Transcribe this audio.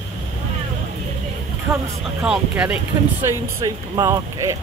I can't get it. Consoom supermarket.